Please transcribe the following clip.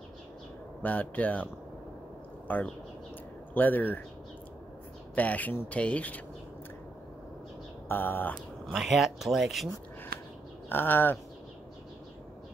About our leather fashion taste. My hat collection.